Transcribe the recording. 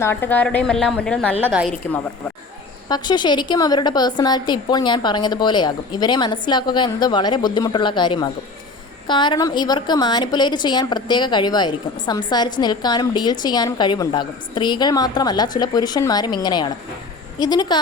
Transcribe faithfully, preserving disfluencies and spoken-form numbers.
നാട്ടുകാരുടെയും എല്ലാം മുന്നിൽ നല്ലതായിരിക്കും അവർ. പക്ഷേ ശരിക്കും അവരുടെ പേഴ്സണാലിറ്റി ഇപ്പോൾ ഞാൻ പറഞ്ഞതുപോലെയാകും. ഇവരെ മനസ്സിലാക്കുക എന്നത് വളരെ ബുദ്ധിമുട്ടുള്ള കാര്യമാകും. കാരണം ഇവർക്ക് മാനിപ്പുലേറ്റ് ചെയ്യാൻ പ്രത്യേക കഴിവായിരിക്കും. സംസാരിച്ച് നിൽക്കാനും ഡീൽ ചെയ്യാനും കഴിവുണ്ടാകും. സ്ത്രീകൾ മാത്രമല്ല, ചില പുരുഷന്മാരും ഇങ്ങനെയാണ്. ഇതിന്.